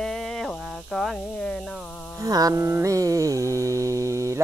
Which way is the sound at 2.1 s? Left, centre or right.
Right.